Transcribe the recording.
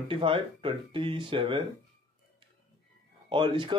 25, 27 और इसका।